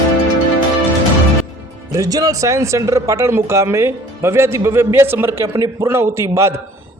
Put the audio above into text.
Regional science centre Patan મુકામે ભવ્યાતિ ભવ્ય બે સમર કેમ્પની પૂર્ણાહુતિ બાદ.